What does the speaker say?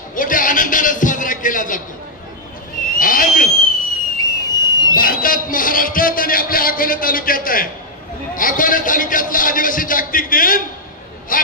मोठ्या आनंदाने साजरा केला जातो. आज भारतात, महाराष्ट्रात आणि आपल्या अकोले तालुक्यात आहे. अकोले तालुक्यातला आदिवासी जागतिक दिन हा.